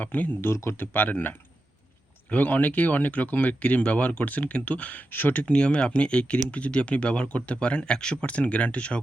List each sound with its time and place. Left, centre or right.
0.0 s speech: left
0.4 s speech: left
0.8 s speech: left